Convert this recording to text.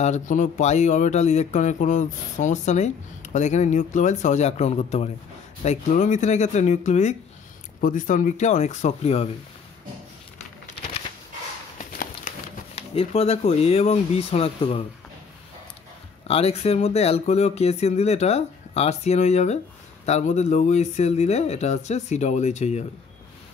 আর কোনো পাই অরবিটাল ইলেকট্রনের কোনো সমস্যা নেই, ফলে এখানে নিউক্লিওফাইল সহজে আক্রমণ করতে পারে। তাই ক্লোরোমিথেনের ক্ষেত্রে নিউক্লিওফিলিক প্রতিস্থাপন বিক্রিয়া অনেক সক্রিয় হবে। এরপর দেখো এ এবং বি শনাক্ত করো। আর এক্সের মধ্যে অ্যালকোহল ও KCN দিলে এটা RCN হয়ে যাবে, তার মধ্যে লঘু HCl দিলে এটা হচ্ছে COOH হয়ে যাবে।